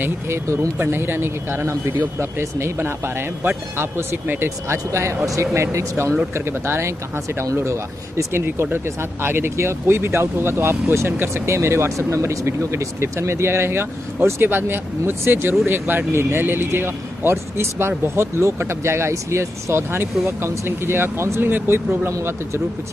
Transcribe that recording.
नहीं थे तो रूम पर नहीं रहने के कारण हम वीडियो पूरा प्रेस नहीं बना पा रहे हैं, बट आपको सीट मैट्रिक्स आ चुका है और seat matrix download करके बता रहे हैं कहां से डाउनलोड होगा। स्क्रीन रिकॉर्डर के साथ आगे देखिएगा। कोई भी डाउट होगा तो आप क्वेश्चन कर सकते हैं। मेरे व्हाट्सअप नंबर इस वीडियो के डिस्क्रिप्शन में दिया रहेगा और उसके बाद में मुझसे ज़रूर एक बार निर्णय ले लीजिएगा। और इस बार बहुत लो कटअप जाएगा, इसलिए सावधानीपूर्वक काउंसलिंग कीजिएगा। काउंसलिंग में कोई प्रॉब्लम होगा तो ज़रूर पूछिए।